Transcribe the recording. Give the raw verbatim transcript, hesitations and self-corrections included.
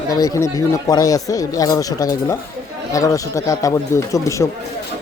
তবে এখানে বিভিন্ন কড়াই আছে, এগারোশো টাকা এগুলো, এগারোশো টাকা। তারপর চব্বিশশো।